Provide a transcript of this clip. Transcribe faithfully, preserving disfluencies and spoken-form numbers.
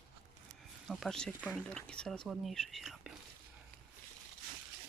No patrzcie, jak pomidorki coraz ładniejsze się robią.